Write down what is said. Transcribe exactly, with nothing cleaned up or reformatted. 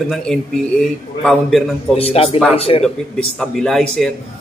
Ng N P A, founder ng Communist Party of the Philippines, destabilizer.